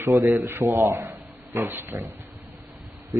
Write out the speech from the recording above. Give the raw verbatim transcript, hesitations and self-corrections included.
Show their show off their strength.